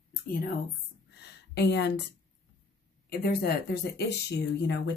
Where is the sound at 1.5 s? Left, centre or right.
Left.